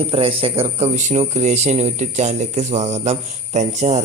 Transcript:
പ്രേക്ഷകർക്ക് Vishnu creation YouTube ചാനലിലേക്ക് സ്വാഗതം. പെൻഷൻ.